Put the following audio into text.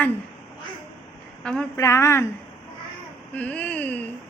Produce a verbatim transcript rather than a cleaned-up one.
আমার প্রাণ। হুম।